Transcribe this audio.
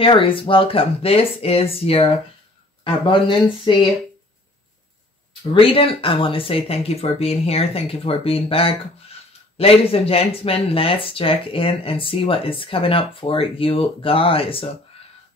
Aries, welcome. This is your abundance reading. I want to say thank you for being here. Thank you for being back. Ladies and gentlemen, let's check in and see what is coming up for you guys.